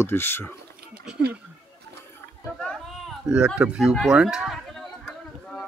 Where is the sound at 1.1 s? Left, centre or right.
Centre.